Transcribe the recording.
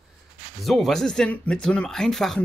So, was ist denn mit so einem einfachen